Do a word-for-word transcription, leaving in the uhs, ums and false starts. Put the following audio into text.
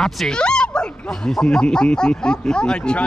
Nazi. Oh my God. I tried.